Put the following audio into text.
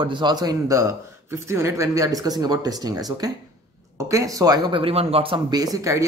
This also in the fifth unit when we are discussing about testing, guys. Okay, so I hope everyone got some basic idea.